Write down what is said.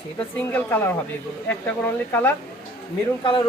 এটা single colour হবে এগুলো, একটা করে only colour, maroon colour.